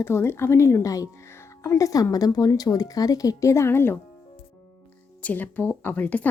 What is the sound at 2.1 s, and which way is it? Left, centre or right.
Speech, left.